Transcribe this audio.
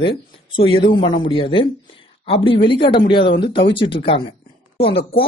So எதுவும் பண்ண முடியாது. அப்படி வெளிக்காட்ட முடியாத வந்து தவிச்சிட்டு இருக்காங்க. ஸோ அந்த